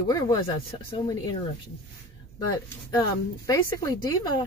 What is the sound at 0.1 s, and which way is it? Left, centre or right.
A woman's voice, centre.